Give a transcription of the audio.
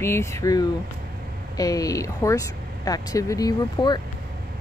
Be through a horse activity report.